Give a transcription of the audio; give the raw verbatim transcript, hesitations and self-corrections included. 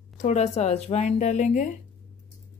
थोड़ा सा अजवाइन डालेंगे।